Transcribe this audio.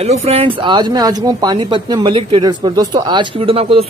Hello friends, आज मैं आ चुका हूँ पानीपत में मलिक ट्रेडर्स पर। दोस्तों आज की वीडियो में आपको दोस्तों